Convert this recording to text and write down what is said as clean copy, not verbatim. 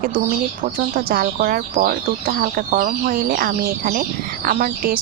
2 minute পর্যন্ত জাল করার পর দুধটা হালকা গরম হয়ে এলে আমি এখানে আমার টেস্ট।